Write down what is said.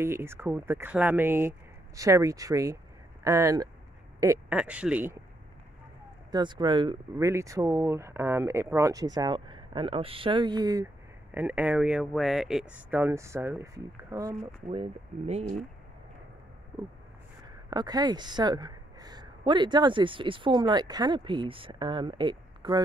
It's called the Clammie cherry tree, and it actually does grow really tall. It branches out, and I'll show you an area where it's done so if you come with me. Ooh. Okay, so what it does is form like canopies. It